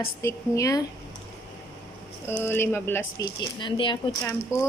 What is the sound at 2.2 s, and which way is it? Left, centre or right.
A woman's voice, centre.